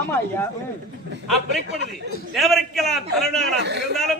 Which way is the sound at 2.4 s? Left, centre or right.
Centre.